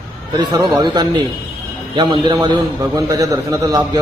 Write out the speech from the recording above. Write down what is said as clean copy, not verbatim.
तरी सर्व भाविकांनी या मंदिरामध्ये येऊन भगवंताच्या दर्शनाचा लाभ घ्यावा.